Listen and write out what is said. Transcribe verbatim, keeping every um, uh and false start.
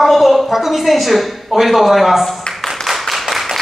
本拓海選手、おめでとうございます。